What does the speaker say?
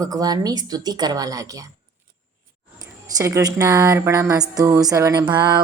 ભગવાનની સ્તુતિ કરવા લાગ્યા. શ્રી કૃષ્ણાર્પણમસ્તુ. સર્વને ભાવ.